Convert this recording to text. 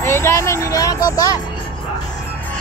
Hey, Diamond, you never go back.